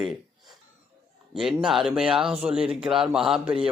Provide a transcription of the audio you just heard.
என்ன அருமையாக சொல்லியிருக்கிறார் மகாபெரிய.